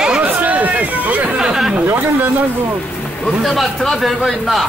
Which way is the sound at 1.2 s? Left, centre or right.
Centre.